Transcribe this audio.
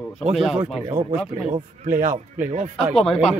Όχι, όχι, όχι play-off, play-out. Play-off, ακόμα υπάρχουν.